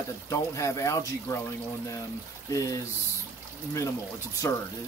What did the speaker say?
That don't have algae growing on them is minimal. It's absurd.